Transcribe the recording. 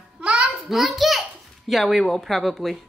Mom's blanket? Yeah, we will probably.